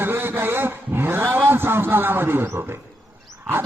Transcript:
सगळे काही हैदराबाद संस्थानामध्ये येत होते. आता.